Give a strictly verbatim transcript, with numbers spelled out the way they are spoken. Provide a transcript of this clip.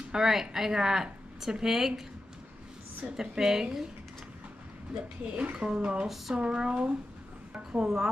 All right, I got Tepig, So Tepig. The pig. Colossal, Colossal.